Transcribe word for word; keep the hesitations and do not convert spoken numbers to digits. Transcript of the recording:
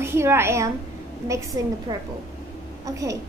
Here I am mixing the purple. Okay.